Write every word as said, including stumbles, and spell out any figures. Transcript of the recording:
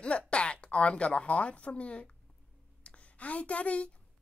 It back. I'm gonna hide from you. Hey, Daddy.